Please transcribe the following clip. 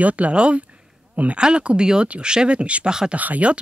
לרוב, ומעל הקוביות יושבת משפחת החיות.